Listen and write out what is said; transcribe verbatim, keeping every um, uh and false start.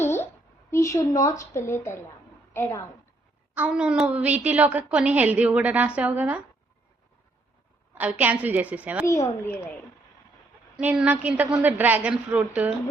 We should not spill it around. Around. అవును, నువ్వు వీటిలో ఒక కొన్ని హెల్దీ కూడా రాసావు కదా, అవి క్యాన్సిల్ చేసేసావా? The only right. నేను నాకు ఇంతకుముందు డ్రాగన్ ఫ్రూట్.